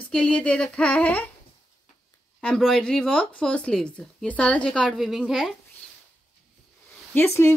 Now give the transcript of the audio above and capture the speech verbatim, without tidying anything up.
इसके लिए दे रखा है embroidery work for sleeves. ये सारा जेकार्ड वीविंग है। ये स्लीव।